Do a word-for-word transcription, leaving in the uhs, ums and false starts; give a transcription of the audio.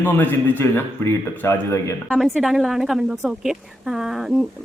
എന്നൊന്ന് ചിന്തിച്ചു കഴിഞ്ഞാൽ പിടികിട്ടും ഷാജിദയ്ക്ക് തന്നെ. Comments ഇടാനുള്ളതാണ് comment box. Okay.